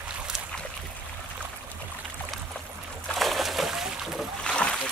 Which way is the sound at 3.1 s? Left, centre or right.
Centre.